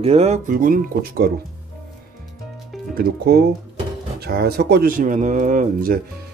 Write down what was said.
여기에 굵은 고춧가루 이렇게 넣고 잘 섞어 주시면은 이제